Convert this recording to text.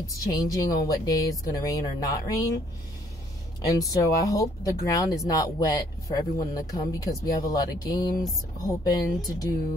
It's changing on what day is going to rain or not rain. And so I hope the ground is not wet for everyone to come, because we have a lot of games hoping to do.